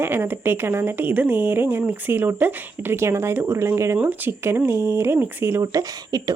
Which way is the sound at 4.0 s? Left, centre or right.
Right.